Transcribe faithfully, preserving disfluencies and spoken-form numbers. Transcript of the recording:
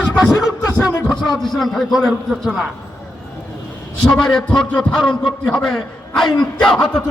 দেশবাসীর উদ্দেশ্যে আমি ঘোষণা দিয়েছিলাম, খালি দলের উদ্দেশ্যে না। সবাই ধৈর্য ধারণ করতে হবে, আইন কেউ হাতে।